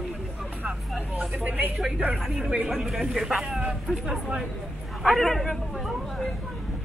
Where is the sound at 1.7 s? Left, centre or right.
Centre.